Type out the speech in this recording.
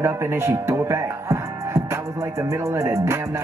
Up and then she threw it back. That was like the middle of the damn night.